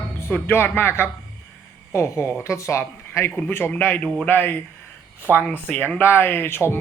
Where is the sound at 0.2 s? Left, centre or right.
Left.